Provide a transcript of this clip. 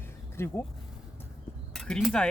그리고 그림자의.